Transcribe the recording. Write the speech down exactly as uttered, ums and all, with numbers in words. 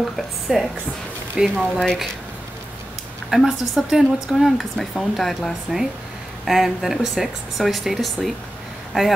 Woke up at six, being all like, I must have slept in, what's going on? Because my phone died last night. And then it was six, so I stayed asleep. I have